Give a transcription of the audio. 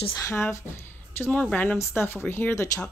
Just have just more random stuff over here. The chalk.